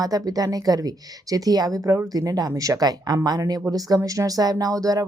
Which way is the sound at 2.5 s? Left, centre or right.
Right.